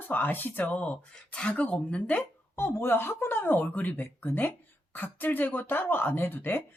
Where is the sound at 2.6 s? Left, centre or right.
Left.